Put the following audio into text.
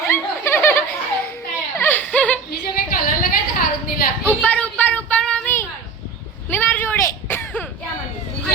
બીજો કઈ કલર લગાય તો સારું જ નહીં લાગતું. ઉપર ઉપર ઉપર મમ્મી, મેં મારી જોડે. ક્યાં મનીષ?